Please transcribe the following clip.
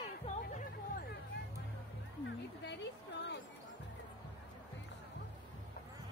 It's not gonna fall. It's very strong.